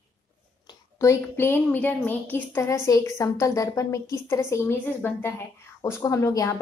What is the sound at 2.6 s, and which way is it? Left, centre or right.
A woman's voice, left.